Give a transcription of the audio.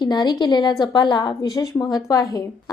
किनारी केलेल्या जपाला विशेष महत्त्व आहे.